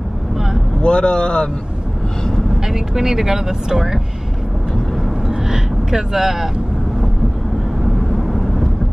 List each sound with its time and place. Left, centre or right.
0.8 s speech: left
2.6 s speech: centre
5.3 s a sound: right
7.8 s vehicle: centre